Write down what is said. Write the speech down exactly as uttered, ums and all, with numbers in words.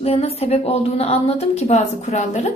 Sebep olduğunu anladım ki bazı kuralların.